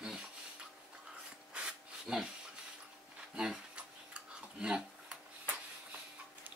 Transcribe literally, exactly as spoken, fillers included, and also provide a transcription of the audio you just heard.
Mm. Mm. Mm. Mm.